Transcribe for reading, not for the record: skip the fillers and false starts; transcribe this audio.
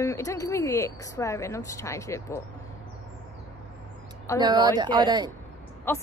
It don't give me the ick swearing. I've just changed it, but I don't like it. I don't.